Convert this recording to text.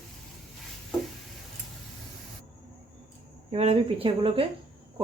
এবার আমি পিঠেগুলোকে।